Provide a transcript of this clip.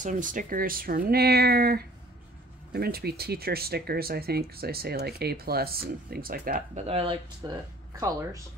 Some stickers from Nair. They're meant to be teacher stickers, I think, because they say like A+ and things like that. But I liked the colors.